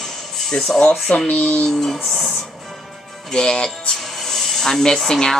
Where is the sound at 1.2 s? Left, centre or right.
Left.